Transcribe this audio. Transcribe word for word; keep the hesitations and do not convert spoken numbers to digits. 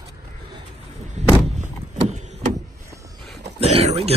There we go.